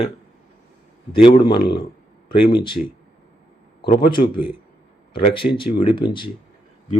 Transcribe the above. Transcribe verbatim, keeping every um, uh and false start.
దేవుడు మనల్ని ప్రేమించి, కృప చూపి, రక్షించి, విడిపించి.